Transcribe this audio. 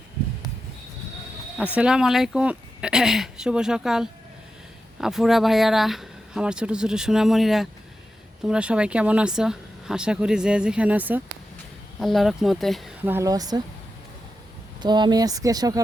আসসালামু আলাইকুম, শুভ সকাল আফুরা ভাইয়ারা, আমার ছোট ছোট সোনামণিরা, তোমরা সবাই কেমন আছো? আশা করি যে যেখানে আছো আল্লাহর রহমতে ভালো আছো। তো আমি আজকে সকাল।